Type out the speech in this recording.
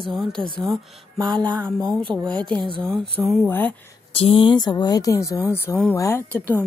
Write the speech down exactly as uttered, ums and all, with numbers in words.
ဇွန်းတစ်ဇွန်း မာလာအမှုန့်စားပွဲတင်ဇွန်း ဇွန်းဝက် ဂျင်းစားပွဲတင်ဇွန်း ဇွန်းဝက် ကြက်သွန်။